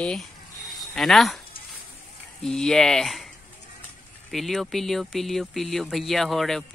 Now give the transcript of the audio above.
है ना। ये पिलियो पिलियो पिलियो पिलियो भैया हो रहे।